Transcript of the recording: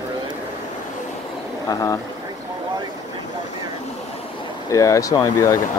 Uh-huh. Drink more water, you can drink more beer. Yeah, I should only be like an